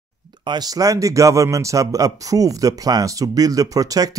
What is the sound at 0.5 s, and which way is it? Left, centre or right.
Speech, right.